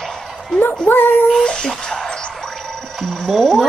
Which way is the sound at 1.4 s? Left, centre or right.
Left.